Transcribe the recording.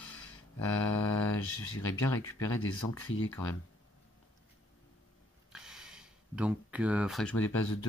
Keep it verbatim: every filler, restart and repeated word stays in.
Euh, j'irais bien récupérer des encriers quand même. Donc, il euh, faudrait que je me déplace de deux.